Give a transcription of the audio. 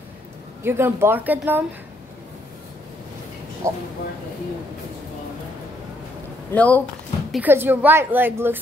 You're gonna bark at them? She's gonna bark at you because you bother her. No, because your right leg looks